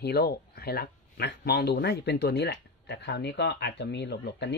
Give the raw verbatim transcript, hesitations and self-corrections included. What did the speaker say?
ฮีโร่ Hilux นะ มองดูน่าจะเป็นตัวนี้แหละ แต่คราวนี้ก็อาจจะมีหลบๆกันนิด